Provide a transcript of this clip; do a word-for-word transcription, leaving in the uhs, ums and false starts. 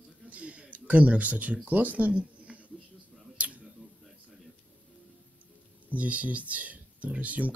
Камера, кстати, классная. Здесь есть тоже съемка.